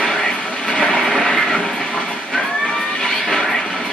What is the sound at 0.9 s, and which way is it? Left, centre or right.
Train, centre.